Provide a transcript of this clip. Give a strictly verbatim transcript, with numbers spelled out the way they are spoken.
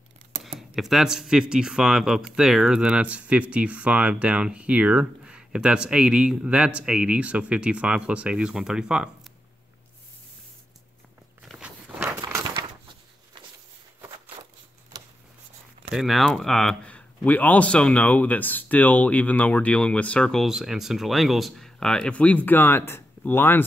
If that's fifty-five up there, then that's fifty-five down here. If that's eighty, that's eighty, so fifty-five plus eighty is one thirty-five. Okay, now uh, we also know that still, even though we're dealing with circles and central angles, uh, if we've got lines